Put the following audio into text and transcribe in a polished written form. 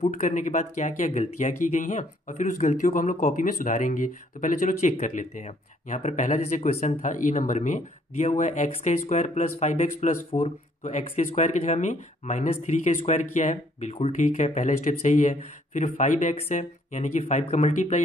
Put करने के बाद क्या क्या गलतियाँ की गई हैं और फिर उस गलतियों को हम लोग कॉपी में सुधारेंगे। तो पहले चलो चेक कर लेते हैं। यहाँ पर पहला जैसे क्वेश्चन था ए नंबर में दिया हुआ है x का square plus 5x plus 4, तो x के स्क्वायर की जगह में -3 का स्क्वायर किया है, बिल्कुल ठीक है, पहला स्टेप सही है। फिर 5x है यानी कि 5 का मल्टीप्लाई।